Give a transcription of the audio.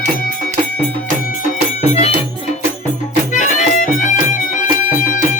(no speech)